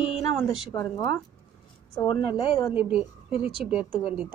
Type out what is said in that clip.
க்ளீனாக வந்துருச்சு பாருங்க. ஸோ ஒன்றும் இல்லை, இது வந்து இப்படி பிரித்து இப்படி எடுத்துக்க வேண்டியது.